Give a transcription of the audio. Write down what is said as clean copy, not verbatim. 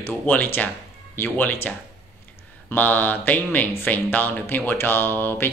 Tus ua li cas, yus ua li cas. Mas teeb meem feem ntau nws pheej ua rau peb.